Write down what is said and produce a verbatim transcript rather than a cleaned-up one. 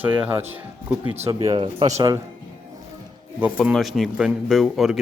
Przejechać, kupić sobie peszel, bo podnośnik był oryginalny.